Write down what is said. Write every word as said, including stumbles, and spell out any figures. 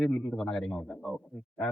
നീട്ടിയിട്ട് പോകുന്ന കാര്യങ്ങളുണ്ട്.